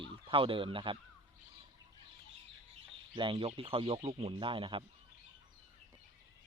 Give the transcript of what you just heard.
เท่าเดิมนะครับ แรงยกที่เขายกลูกหมุนได้นะครับ